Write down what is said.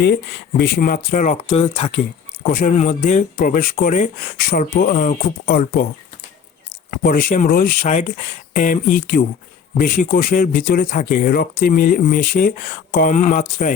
বেশি মাত্রা রক্ত থাকে, কোষের মধ্যে প্রবেশ করে স্বল্প, খুব অল্প। পটাশিয়াম রোজ 60 MEQ বেশি কোষের ভিতরে থাকে, রক্তে মেশে কম মাত্রায়।